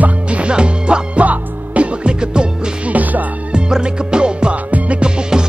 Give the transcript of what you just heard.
Svaku zna, pa, ipak neka dobro sluša, bar neka proba, neka pokuša.